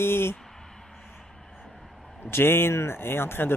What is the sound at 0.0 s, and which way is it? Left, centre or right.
Speech, left.